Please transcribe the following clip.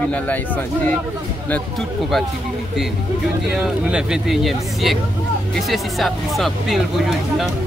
Tribinal la ensandye nan tout konpatibilite li. Jodi an, nou nan 21èm syèk. E sesi sa tris anpil pou jodi an.